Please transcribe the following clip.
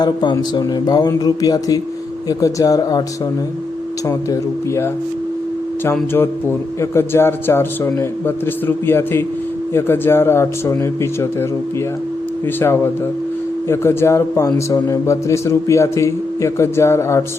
552 રૂપિયાથી 1876 રૂપિયા. જામજોધપુર 1432 રૂપિયાથી 1875 રૂપિયા. વિસાવદર 1532 રૂપિયાથી 1800.